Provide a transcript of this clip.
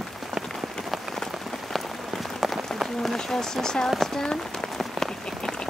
Did you want to show Sis how it's done?